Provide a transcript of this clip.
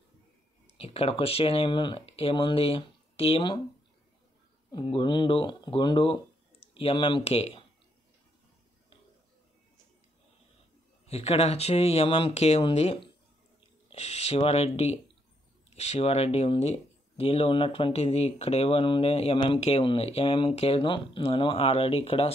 ఇక్కడ క్వశ్చన్ ఏముంది? టీమ్ గుండు ఎంఎంకే. ఇక్కడ వచ్చి ఎంఎంకే ఉంది, శివారెడ్డి ఉంది. దీనిలో ఉన్నటువంటిది ఇక్కడ ఏమైనా ఉండే ఎంఎంకే ఉంది. ఎంఎంకేను మనం ఆల్రెడీ ఇక్కడ.